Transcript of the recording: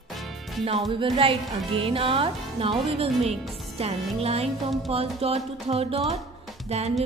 Now we will write again R. Now we will make standing line from first dot to third dot. Then we